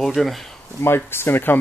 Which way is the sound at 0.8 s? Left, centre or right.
Left.